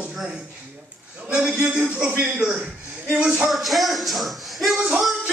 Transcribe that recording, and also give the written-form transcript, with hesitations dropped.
Drink. Let me give them provender. It was her character. It was her